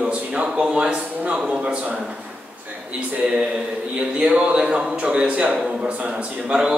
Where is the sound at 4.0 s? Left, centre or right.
Centre.